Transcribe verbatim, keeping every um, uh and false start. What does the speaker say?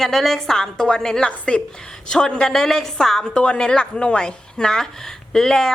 กันได้เลข สาม ตัวเน้นหลัก สิบ ชนกันได้เลข สาม ตัวเน้นหลักหน่วยนะ แล้ว